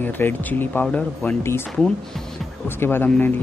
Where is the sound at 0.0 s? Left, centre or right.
Left.